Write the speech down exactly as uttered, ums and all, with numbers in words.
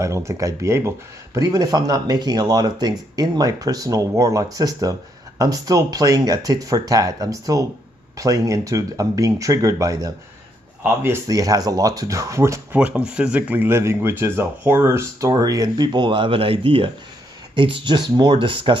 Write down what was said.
I don't think I'd be able. But even if I'm not making a lot of things in my personal warlock system, I'm still playing a tit for tat. I'm still playing into, I'm being triggered by them. Obviously, it has a lot to do with what I'm physically living, which is a horror story, and people have an idea. It's just more disgusting.